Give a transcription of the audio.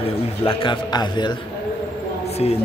Rive Lakav avè l. Se.